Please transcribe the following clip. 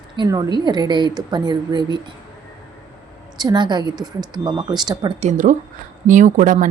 ಇಲ್ಲಿ ನೋಡಿ, ರೆಡಿ ಆಯಿತು ಪನ್ನೀರ್ ಗ್ರೇವಿ. ಚೆನ್ನಾಗಾಗಿತ್ತು ಫ್ರೆಂಡ್ಸ್, ತುಂಬ ಮಕ್ಕಳು ಇಷ್ಟಪಟ್ಟು ತಿಂದರು. ನೀವು ಕೂಡ.